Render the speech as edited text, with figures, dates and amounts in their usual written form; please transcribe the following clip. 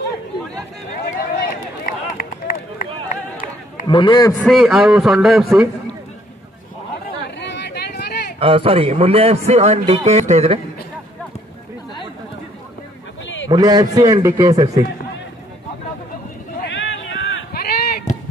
Mulia FC ଆଉ ଷଣ୍ଢ FC, sorry, Mulia FC and DK ଷ୍ଟେଜରେ, Mulia FC and DKS FC.